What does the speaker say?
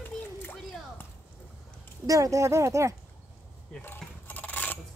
There, there, there, there. Here.